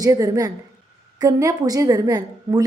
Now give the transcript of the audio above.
कन्यापूजेदरम्यान मुली.